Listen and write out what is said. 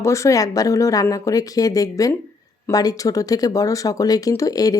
অবশ্যই একবার হলেও রান্না করে খেয়ে দেখবেন। বাড়ির ছোট থেকে বড় সকলেই কিন্তু এই